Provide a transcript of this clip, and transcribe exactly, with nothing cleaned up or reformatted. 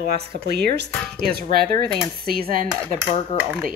The last couple of years is rather than season the burger on the